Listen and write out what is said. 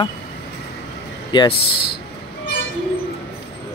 Yes.